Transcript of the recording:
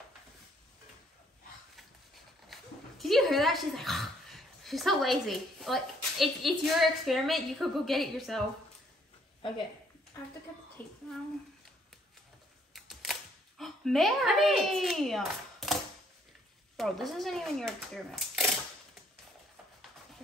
Did you hear that? She's like, she's so lazy. Like, it's your experiment. You could go get it yourself. Okay. I have to cut the tape now. Mary! Bro, this isn't even your experiment.